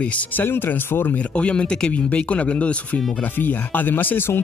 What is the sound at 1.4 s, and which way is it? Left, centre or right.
Speech, left.